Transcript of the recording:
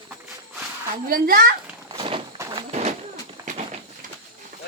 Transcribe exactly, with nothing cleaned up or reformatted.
Tamulan za.